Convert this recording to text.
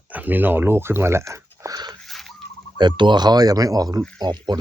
มีหน่อลูกขึ้นมาแล้ว แต่ตัวเขายังไม่ออกผล